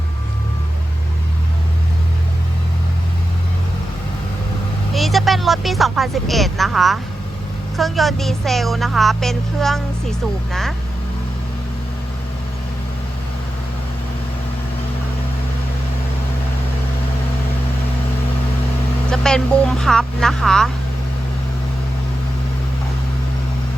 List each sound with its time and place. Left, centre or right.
4.9 s a woman's voice: centre
19.1 s a woman's voice: centre